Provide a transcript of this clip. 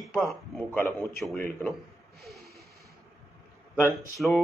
டீப்பாக மூக்கால் மூச்சு உள்ளே இழுக்கணும். தென் ஸ்லோ.